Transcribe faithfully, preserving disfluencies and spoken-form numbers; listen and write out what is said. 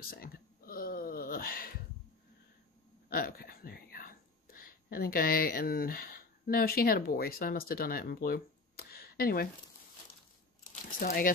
Ugh. Okay, there you go. I think I, and no, she had a boy, so I must have done it in blue. Anyway, so I guess.